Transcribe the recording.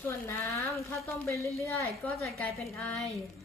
ส่วนน้ำถ้าต้มไปเรื่อยๆ ก็จะกลายเป็นไอ